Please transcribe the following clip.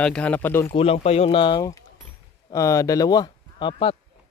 Naghanap pa doon, kulang pa yun ng dalawa, apat.